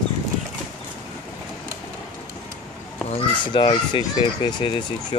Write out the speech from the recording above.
Hangisi daha yüksek FPS'de çekiyor?